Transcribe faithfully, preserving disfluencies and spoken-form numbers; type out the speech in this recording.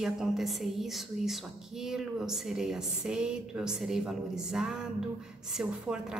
Acontecer isso, isso, aquilo, eu serei aceito, eu serei valorizado, se eu for tratado.